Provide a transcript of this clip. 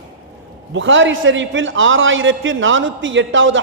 Bukhari ஷரீஃபில் 6408வது.